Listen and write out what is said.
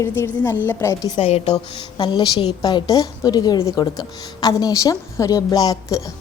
എഴുതി എഴുതി നല്ല പ്രാക്ടീസായി കേട്ടോ. നല്ല ഷേപ്പായിട്ട് പുരികം എഴുതി കൊടുക്കും. അതിനുശേഷം ഒരു ബ്ലാക്ക്